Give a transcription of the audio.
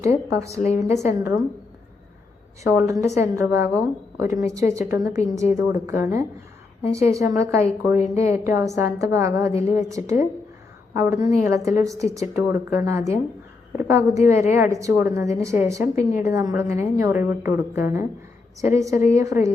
Puff സ്ലീവിന്റെ സെൻറ്ററും ഷോൾഡറിന്റെ centre ഭാഗവും ഒരുമിച്ച് വെച്ചിട്ടൊന്ന് പിൻ ചെയ്ത് കൊടുക്കുകയാണ്. അതിനുശേഷം നമ്മൾ കൈക്കുഴീന്റെ ഏറ്റവും അവസാനത്തെ ഭാഗം അതിൽ വെച്ചിട്ട് അവിടുന്ന് നീളത്തിലൊരു സ്റ്റിച്ചിട്ട് കൊടുക്കുകയാണ്. ആദ്യം ഒരു പകുതി വരെ അടിച്ചു കൊടുക്കുന്നതിന് ശേഷം പിന്നീട് നമ്മളിങ്ങനെ ഞൊറിവിട്ട് കൊടുക്കുകയാണ്. ചെറിയ ചെറിയ ഫ്രില്ല്.